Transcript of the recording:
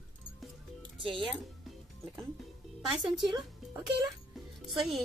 這樣咪咁擺上去咯，OK 啦。所以。